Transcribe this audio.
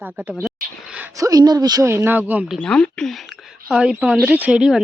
தாக்கத்தை வந்து. ஸோ இன்னொரு விஷயம் என்ன ஆகும் அப்படின்னா, இப்போ வந்துட்டு செடி வந்து.